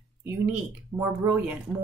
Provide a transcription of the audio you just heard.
Unique, more brilliant,